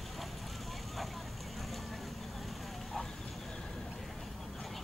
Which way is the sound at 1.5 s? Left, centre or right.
Centre.